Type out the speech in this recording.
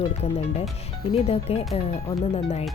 കൊടുക്കുന്നുണ്ട്. ഇനി ഇതൊക്കെ ഒന്ന് നന്നായിട്ട്.